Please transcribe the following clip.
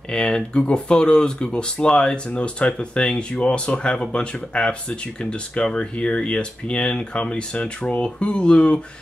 And Google Photos, Google Slides, and those type of things. You also have a bunch of apps that you can discover here: ESPN, Comedy Central, Hulu.